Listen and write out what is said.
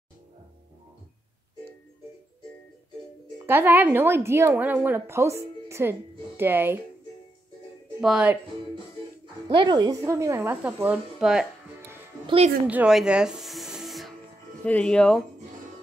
Guys, I have no idea when I'm going to post today, but literally, this is going to be my last upload, but please enjoy this video.